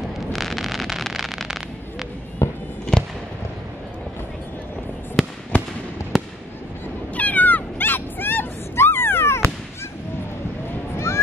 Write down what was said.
Get up, Benson Star!